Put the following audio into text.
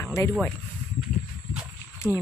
งได้ด้วย นี่